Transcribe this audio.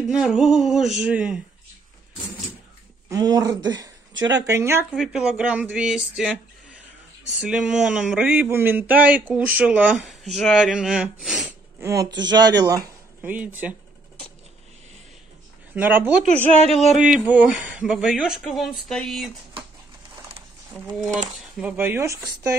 Видно рожи, морды. Вчера коньяк выпила грамм 200 с лимоном, рыбу, минтай кушала жареную. Вот, жарила, видите. На работу жарила рыбу. Баба Ёшка вон стоит. Вот, баба Ёшка стоит.